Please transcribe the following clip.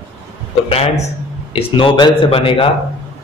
तो फ्रेंड्स, इस नोबेल से बनेगा।